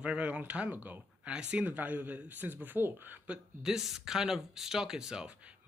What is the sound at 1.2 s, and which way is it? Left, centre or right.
A man's voice, centre.